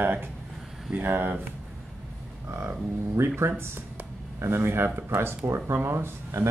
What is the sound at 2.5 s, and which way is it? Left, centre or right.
Speech, right.